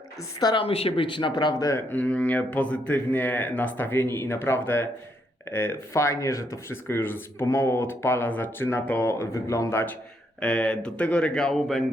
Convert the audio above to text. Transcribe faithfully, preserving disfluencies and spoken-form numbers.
Staramy się być naprawdę mm, pozytywnie nastawieni i naprawdę e, fajnie, że to wszystko już pomału odpala, zaczyna to wyglądać. E, Do tego regału.